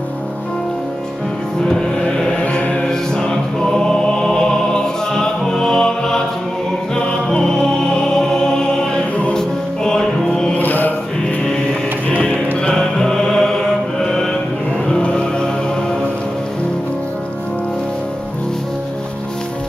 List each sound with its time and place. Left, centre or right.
2.4 s mantra: left
2.9 s music: centre
7.2 s music: centre
10.6 s mantra: left
12.6 s music: centre
13.9 s mantra: centre
14.9 s music: left